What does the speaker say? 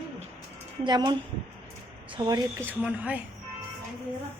যেমন সবারই একটু সমান হয়।